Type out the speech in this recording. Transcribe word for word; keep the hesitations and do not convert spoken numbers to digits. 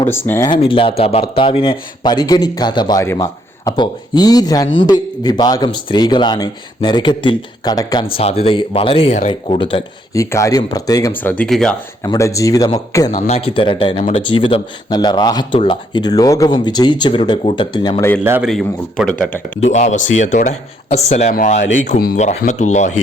സ്നേഹമില്ലാത്ത, ഭർത്താവിനെ പരിഗണിക്കാത്ത ഭാര്യമാർ. അപ്പോൾ ഈ രണ്ട് വിഭാഗം സ്ത്രീകളാണ് നരകത്തിൽ കടക്കാൻ സാധ്യത വളരെയേറെ കൂടുതൽ. ഈ കാര്യം പ്രത്യേകം ശ്രദ്ധിക്കുക. നമ്മുടെ ജീവിതമൊക്കെ നന്നാക്കി തരട്ടെ. നമ്മുടെ ജീവിതം നല്ല റാഹത്തുള്ള ഇരു ലോകവും വിജയിച്ചവരുടെ കൂട്ടത്തിൽ നമ്മളെ എല്ലാവരെയും ഉൾപ്പെടുത്തട്ടെ. ദുആ വസിയത്തോടെ അസ്സലാമു അലൈക്കും വറഹ്മത്തുള്ളാഹി.